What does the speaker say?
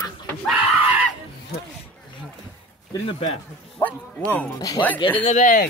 Get in the back. What? Whoa. What? Get in the bag.